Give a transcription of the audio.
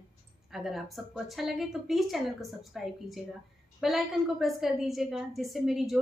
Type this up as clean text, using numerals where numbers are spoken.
अगर आप सबको अच्छा लगे तो प्लीज़ चैनल को सब्सक्राइब कीजिएगा, बेल आइकन को प्रेस कर दीजिएगा, जिससे मेरी जो